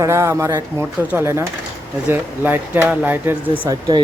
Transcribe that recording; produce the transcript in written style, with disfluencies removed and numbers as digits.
ছাড়া আমার এক মুহূর্ত চলে না। এই যে লাইটের যে সাইডটা।